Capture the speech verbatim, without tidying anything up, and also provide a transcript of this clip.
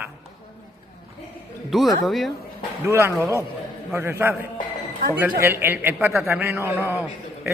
¿Duda todavía? Dudan los dos, pues, no se sabe. Porque el, el, el, el pata también no, no.